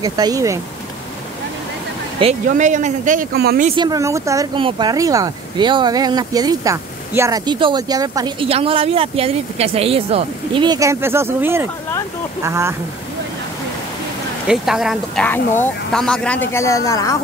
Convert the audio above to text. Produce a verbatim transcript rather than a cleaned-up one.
Que está ahí, ve. Eh, yo medio me senté y como a mí siempre me gusta ver como para arriba, veo a ver unas piedritas y a ratito volteé a ver para arriba y ya no la vi la piedrita que se hizo. Y vi que empezó a subir. Ajá. Ey, está grande. Ay, no, está más grande que el del naranjo.